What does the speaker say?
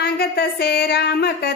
सांगतसे Ram.